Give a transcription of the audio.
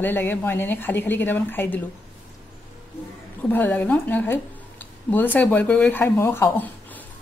ভালেই লাগে। মই এনে এনে খালি খালি কেইটামান খাই দিলোঁ। খুব ভাল লাগে ন এনেকৈ খাই। বহুতে চাগে বইল কৰি কৰি খাই, ময়ো খাওঁ।